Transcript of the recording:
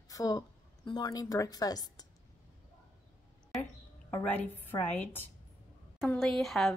For morning breakfast. Already fried. Secondly, have.